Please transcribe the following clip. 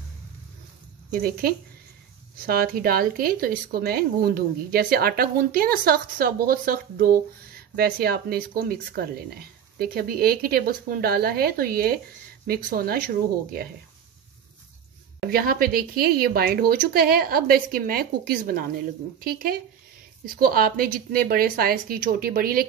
ये देखें, साथ ही डाल के तो इसको मैं गूंदूंगी। जैसे आटा गूंदते हैं ना सख्त सा, बहुत सख्त डो, वैसे आपने इसको मिक्स कर लेना है। देखिए अभी 1 ही टेबलस्पून डाला है तो ये मिक्स होना शुरू हो गया है। अब यहाँ पे देखिए ये बाइंड हो चुका है। अब इसके मैं कुकीज़ बनाने लगूँ, ठीक है। इसको आपने जितने बड़े साइज़ की, छोटी बड़ी, लेकिन